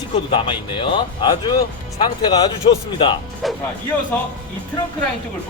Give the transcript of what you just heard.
스티커도 남아있네요. 아주 상태가 아주 좋습니다. 자, 이어서 이 트렁크 라인 쪽을.